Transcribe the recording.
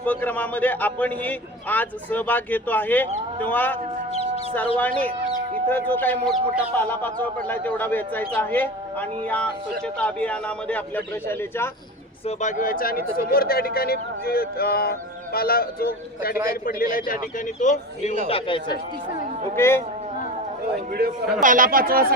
उपक्रमामध्ये आपणही आज सहभाग घेतो आहे. तेव्हा सर्वांनी इथं जो काही मोठमोठा पालापाचोळा पडलाय तेवढा वेचायचा आहे आणि या स्वच्छता अभियानामध्ये आपल्या प्रशालेच्या सहभागी व्हायचा आणि समोर त्या ठिकाणी जे पाला जो त्या ठिकाणी पडलेला आहे त्या ठिकाणी तो नेऊन टाकायचा आहे. ओके, पालापाचोळा.